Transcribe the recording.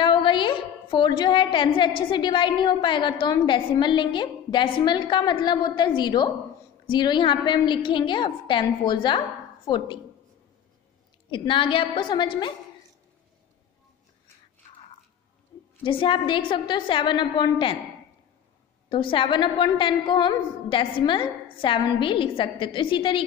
होगा, ये 4 जो है 10 से अच्छे से डिवाइड नहीं हो पाएगा, तो हम डेसिमल लेंगे। डेसिमल का मतलब होता है 0, 0 यहाँ पे हम लिखेंगे। अब 10 4 ज़ा 40। इतना आ गया आपको समझ में। जैसे आप देख सकते हो 7/10, तो 7/10 को हम डेसिमल 7 भी लिख सकते हैं। तो इसी तरीके।